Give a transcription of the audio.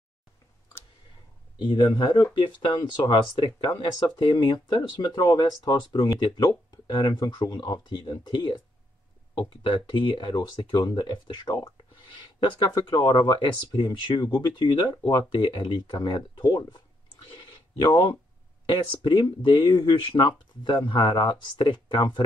I den här uppgiften så har jag sträckan S av T meter som en travhäst har sprungit i ett lopp är en funktion av tiden T och där T är då sekunder efter start. Jag ska förklara vad S' 20 betyder och att det är lika med 12. Ja, S' det är ju hur snabbt den här sträckan.